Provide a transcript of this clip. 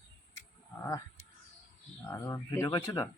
আহ, দারুণ। ভিডিও করছো তো?